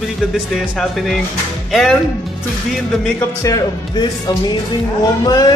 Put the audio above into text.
Believe that this day is happening and to be in the makeup chair of this amazing woman.